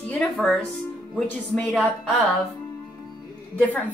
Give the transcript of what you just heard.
Universe, which is made up of different